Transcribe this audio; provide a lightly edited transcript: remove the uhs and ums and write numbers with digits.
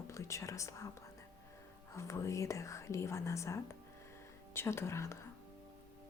Обличчя розслаблене. Видих, ліва назад, чатуранга.